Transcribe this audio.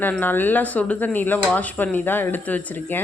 நான் நல்லா சுடு தண்ணியில் வாஷ் பண்ணி தான் எடுத்து வச்சுருக்கேன்.